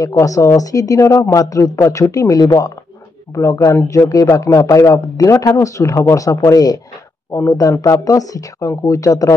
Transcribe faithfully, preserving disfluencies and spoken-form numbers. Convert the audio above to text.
ଏକଶହ ଅଶୀ ଦିନର ମାତୃତ୍ୱ ଛୁଟି ମିଳିବ। ବ୍ଲକ ଗ୍ରାଣ୍ଟ ଯୋଗାଇବା କିମ୍ବା ପାଇବା ଦିନଠାରୁ ଷୋହଳ ବର୍ଷ ପରେ। ଅନୁଦାନ ପ୍ରାପ୍ତ ଶିକ୍ଷକଙ୍କୁ ଉଚ୍ଚତର।